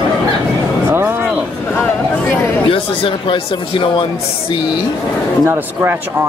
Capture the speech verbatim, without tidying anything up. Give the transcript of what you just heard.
Oh. U S S Enterprise seventeen oh one C. Not a scratch on.